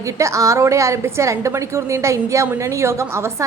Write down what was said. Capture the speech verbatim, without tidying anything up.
വൈകിട്ട് ആറോടെ ആരംഭിച്ച രണ്ട് മണിക്കൂർ നീണ്ട ഇന്ത്യ മുന്നണി യോഗം അവസാന.